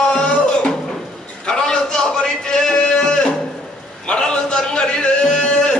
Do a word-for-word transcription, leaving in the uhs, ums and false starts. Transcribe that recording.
ಕಡಲದ ಬರಿಟೆ ಮಡಲು ತಂಗಡಿಡೆ.